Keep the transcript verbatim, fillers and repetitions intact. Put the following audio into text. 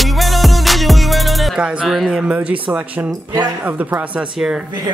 Guys, we're in the emoji selection point yeah. of the process here.